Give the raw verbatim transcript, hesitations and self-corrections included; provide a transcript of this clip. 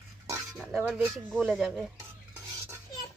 নাহলে আবার বেশি গলে যাবে।